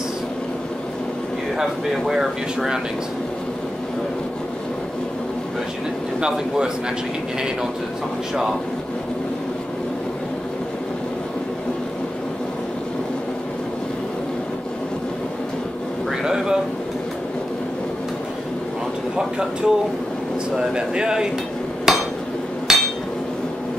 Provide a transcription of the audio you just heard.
You have to be aware of your surroundings, because there's nothing worse than actually hitting your hand onto something sharp. Bring it over onto the hot cut tool, so about there.